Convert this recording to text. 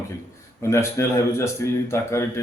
केली. मग नॅशनल हायवेचे असतील, ताकारी.